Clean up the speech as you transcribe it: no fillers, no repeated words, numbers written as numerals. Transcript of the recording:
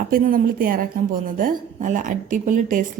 അപ്പോൾ ഇന്ന് നമ്മൾ തയ്യാറാക്കാൻ പോകുന്നത് നല്ല അടിപൊളി ടേസ്റ്റ്.